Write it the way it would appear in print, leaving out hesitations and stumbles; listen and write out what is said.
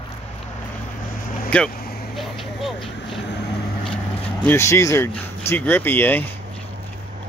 Go. Your shoes are too grippy, eh?